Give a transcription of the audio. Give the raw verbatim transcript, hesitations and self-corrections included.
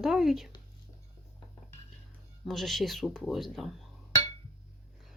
Може, ще й супу ось дам.